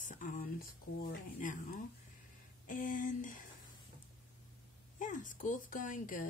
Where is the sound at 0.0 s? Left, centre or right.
Left.